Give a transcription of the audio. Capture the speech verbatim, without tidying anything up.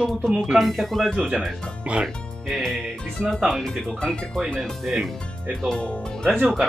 ともと無観客ラジオじゃないですか。はい。えー、リスナーさんはいるけど観客はいないので、うん。えっと、ラジオから。